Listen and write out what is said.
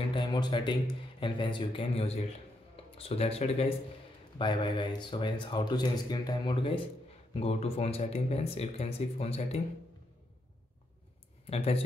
Timeout setting, and friends, you can use it. So that's it guys, bye bye guys. So guys, how to change screen timeout guys, go to phone setting friends, you can see phone setting, and friends.